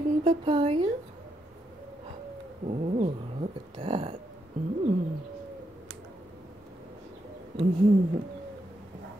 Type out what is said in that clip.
Papaya. Ooh, look at that. Mmm. Mm-hmm.